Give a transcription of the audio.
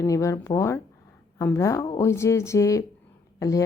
নেবার পর আমরা ওই যে যে লেয়ার।